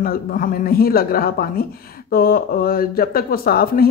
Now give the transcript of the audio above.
हमें नहीं लग रहा पानी। तो जब तक वो साफ़ नहीं।